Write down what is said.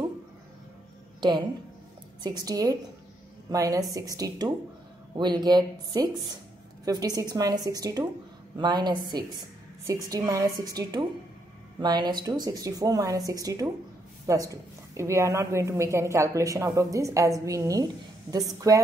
10, 68 minus 62 will get 6, 56 minus 62 minus 6, 60 minus 62 minus 2, 64 minus 62 plus 2. We are not going to make any calculation out of this as we need the square.